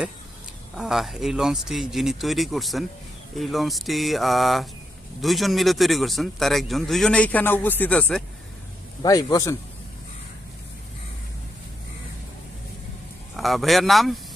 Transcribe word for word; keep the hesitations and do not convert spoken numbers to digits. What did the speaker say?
আহ, এই লঞ্চটি যিনি তৈরি করছেন, এই লঞ্চটি আহ, দুইজন মিলে তৈরি করছেন, তার একজন, দুইজনে এইখানে উপস্থিত আছে। ভাই বসেন। আহ, ভাইয়ার নাম?